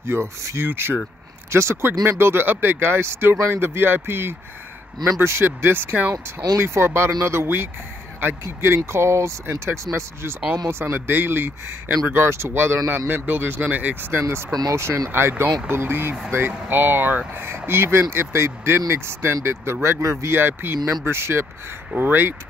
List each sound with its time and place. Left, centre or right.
0.0 s speech: right
0.6 s a man's voice: right
6.1 s speech: right
6.6 s a man's voice: right
14.5 s speech: right
15.0 s a man's voice: right
20.3 s a man's voice: right